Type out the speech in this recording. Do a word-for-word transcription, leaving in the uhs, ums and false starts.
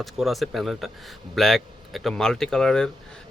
করা আছে প্যানেলটা ব্ল্যাক একটা মাল্টি কালারের।